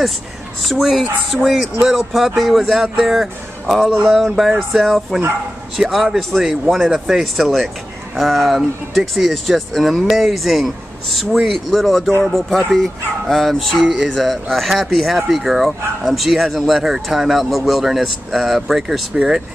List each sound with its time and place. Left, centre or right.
0.6 s speech: centre